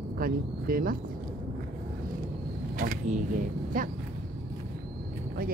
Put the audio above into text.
かに行ってます。おひげちゃん。おいで。